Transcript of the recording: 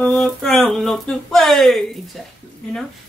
Crown of the way. Exactly. You know?